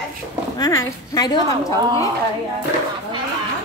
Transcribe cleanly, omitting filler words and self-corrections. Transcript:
Hai đứa tâm sự riết rồi.